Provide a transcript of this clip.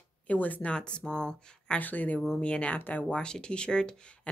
It was not small. Actually, they roomy, and after I washed the t-shirt and